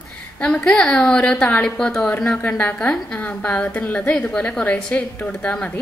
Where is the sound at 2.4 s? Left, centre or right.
Left.